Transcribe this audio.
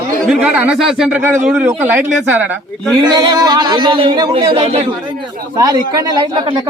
మీరు కాడ అన్నసార్ సెంటర్ కాడ చూడు, ఒక లైట్ లేదు సార్ ఆడ. సార్, ఇక్కడనే లైట్లు అక్కడ లెక్క.